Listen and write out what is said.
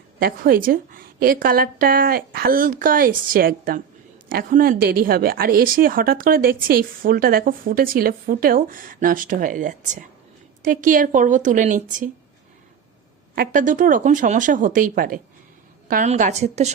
দেখো এই যে এর কালারটা হালকা এসছে একদম, এখনও দেরি হবে। আর এসে হঠাৎ করে দেখছি এই ফুলটা দেখো ফুটেছিল, ফুটেও নষ্ট হয়ে যাচ্ছে। তো কী আর করবো, তুলে নিচ্ছি। একটা দুটো রকম সমস্যা হতেই পারে, কারণ গাছের তো।